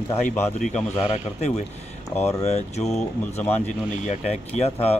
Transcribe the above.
इंतहाई बहादुरी का मुज़ाहरा करते हुए और जो मुलज़मान जिन्होंने ये अटैक किया था।